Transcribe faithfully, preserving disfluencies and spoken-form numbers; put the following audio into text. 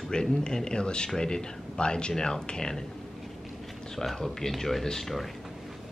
Written and illustrated by Janell Cannon. So I hope you enjoy this story.